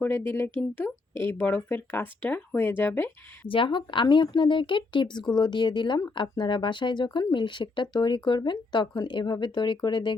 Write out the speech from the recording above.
করে দিলে কিন্তু এই বরফের কাজটা হয়ে যাবে। যা হোক, আমি আপনাদেরকে টিপসগুলো দিয়ে দিলাম। আপনারা বাসায় যখন মিল্কশেকটা তৈরি করবেন তখন এভাবে তৈরি করে দেখবেন।